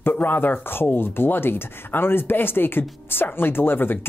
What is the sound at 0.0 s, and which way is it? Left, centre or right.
A woman's voice, left.